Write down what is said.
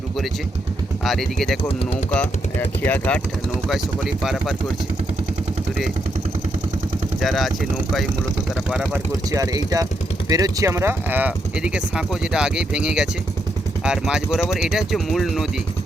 শুরু করেছে। আর এদিকে দেখো নৌকা, খেয়াঘাট, নৌকায় সকলেই পারাপার করছে। দূরে যারা আছে নৌকায় মূলত তারা পারাপার করছে। আর এইটা পেরোচ্ছি আমরা, এদিকে সাঁকো যেটা আগেই ভেঙে গেছে। আর মাঝ বরাবর এটা হচ্ছে মূল নদী।